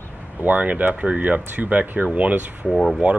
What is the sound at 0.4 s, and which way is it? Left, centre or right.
Speech, right.